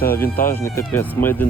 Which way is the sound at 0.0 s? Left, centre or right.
Centre.